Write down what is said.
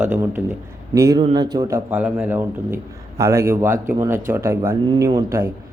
ఉంటుంది. నీరున్న చోట ఫలం ఎలా ఉంటుంది, అలాగే వాక్యం ఉన్న చోట ఇవన్నీ ఉంటాయి.